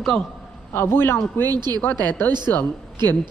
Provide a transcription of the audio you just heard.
Cầu. Vui lòng quý anh chị có thể tới xưởng kiểm.